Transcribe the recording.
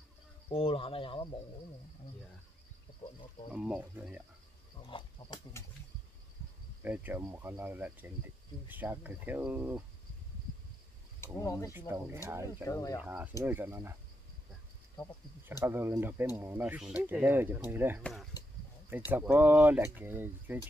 Ô là nó nhỏ nó mộng. Nó mộng rồi ạ. Bây giờ một con nó là trên thì xa cái theo cũng tàu thì hai cho nó hà số rồi cho nó nè. Sẽ có lên đó bên mùa nó xuống được cái đây chứ không đây. Bây giờ có là cái.